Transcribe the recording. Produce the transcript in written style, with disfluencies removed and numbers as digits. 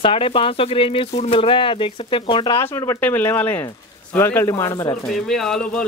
550 की रेंज में सूट मिल रहा है, देख सकते हैं कॉन्ट्रास्ट में दुपट्टे मिलने वाले हैं जो आजकल डिमांड में रहते हैं। में ऑल ओवर।